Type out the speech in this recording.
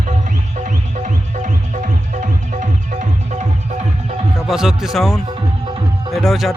কাপা শক্তি সাউন্ড, এটাও 4।